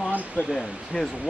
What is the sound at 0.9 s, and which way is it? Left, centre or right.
Speech, left.